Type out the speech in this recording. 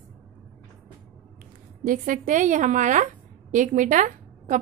देख सकते हैं ये हमारा 1 मीटर।